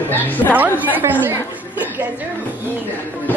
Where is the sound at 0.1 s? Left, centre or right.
Left.